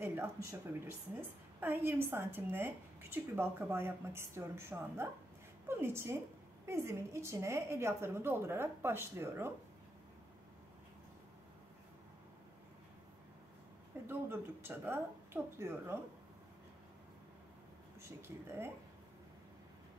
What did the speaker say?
50-60 yapabilirsiniz. Ben 20 santimle küçük bir balkabağı yapmak istiyorum şu anda. Bunun için bezimin içine elyaflarımı doldurarak başlıyorum. Ve doldurdukça da topluyorum. Bu şekilde.